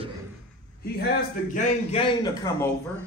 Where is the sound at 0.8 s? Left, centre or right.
Left.